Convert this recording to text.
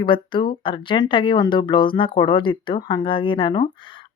ಇವತ್ತು ಅರ್ಜೆಂಟಾಗಿ ಒಂದು ಬ್ಲೌಸ್ನ ಕೊಡೋದಿತ್ತು, ಹಾಗಾಗಿ ನಾನು.